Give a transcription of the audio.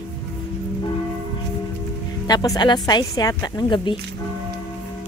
Tapos alas 6 yata ng gabi.